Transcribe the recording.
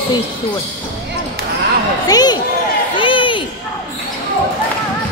Sí, sube. Sí, sí.